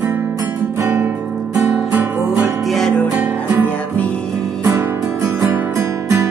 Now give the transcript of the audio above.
Voltearon hacia mí.